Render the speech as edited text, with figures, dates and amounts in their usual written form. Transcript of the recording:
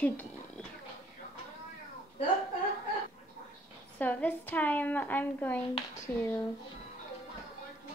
Cookie. So this time I'm going to